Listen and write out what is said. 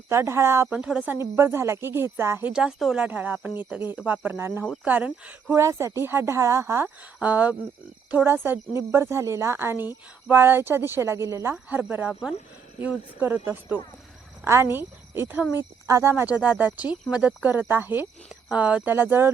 ढाळा आपण थोडासा निब्बर झाला की घ्यायचा आहे. जास्त ओला ढाळा आपण इथं वापरणार नाहोत, कारण हुळासाठी हा ढाळा हा थोडासा निब्बर झालेला आणि वाळायच्या दिशेला गेलेला हरभरा आपण यूज करत असतो. आणि इथं मी आता माझ्या दादाची मदत करत आहे. त्याला जळ.